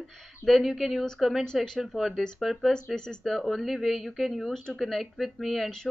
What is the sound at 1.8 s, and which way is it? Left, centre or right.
Speech, centre.